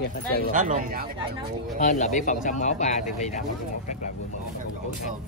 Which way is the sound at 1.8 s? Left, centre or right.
Left.